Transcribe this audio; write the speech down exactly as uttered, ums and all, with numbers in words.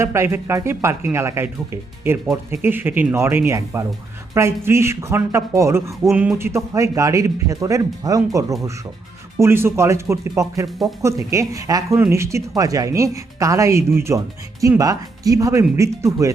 Private কারটি parking এলাকায় ঢোকে। এরপর থেকে সেটি নড়েনি একবারও। প্রায় ত্রিশ ঘন্টা পর উন্মোচিত হয় গাড়ির ভেতরের ভয়ঙ্কর রহস্য। পুলিশ ও কলেজ কর্তৃপক্ষের পক্ষ থেকে এখনও নিশ্চিত হওয়া যায়নি কারা এই দুইজন কিংবা কিভাবে মৃত্যু হয়েছে।